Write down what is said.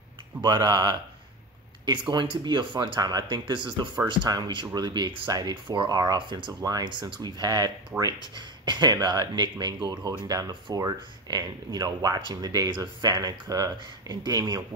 But it's going to be a fun time. I think this is the first time we should really be excited for our offensive line since we've had Brick and Nick Mangold holding down the fort and, you know, watching the days of Faneca and Damian.